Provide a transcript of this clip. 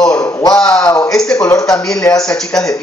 Wow, este color también le hace a chicas de